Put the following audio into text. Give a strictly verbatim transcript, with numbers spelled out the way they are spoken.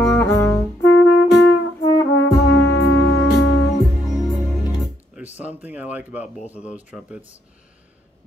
There's something I like about both of those trumpets.